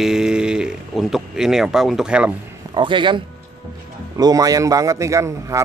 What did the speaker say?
Untuk ini apa, untuk helm. Oke kan? Lumayan banget nih kan.